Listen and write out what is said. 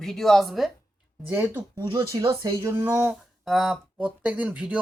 Video আসবে। যেহেতু পুজো ছিল সেই জন্য প্রত্যেক দিন ভিডিও।